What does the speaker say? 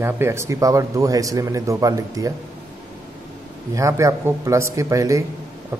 यहाँ पे x की पावर 2 है इसलिए मैंने दो बार लिख दिया। यहाँ पे आपको प्लस के पहले और